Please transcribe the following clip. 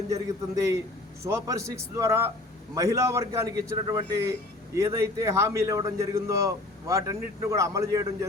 జరుగుతుంది. సూపర్ 6 ద్వారా మహిళా వర్గానికి ఇచ్చినటువంటి ఏదైతే హామీలు ఇవ్వడం జరిగిందో వాటన్నిటిని కూడా అమలు చేయడం.